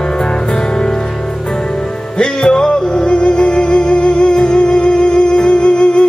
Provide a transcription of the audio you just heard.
Yo.